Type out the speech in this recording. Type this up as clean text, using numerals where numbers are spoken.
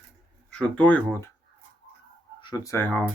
Що той год, що цей год.